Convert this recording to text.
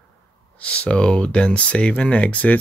So then save and exit.